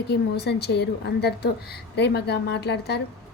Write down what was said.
మోసం చేయరు. అందరితో ప్రేమగా మాట్లాడతారు.